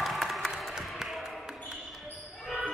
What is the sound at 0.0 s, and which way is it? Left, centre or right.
Applause, centre.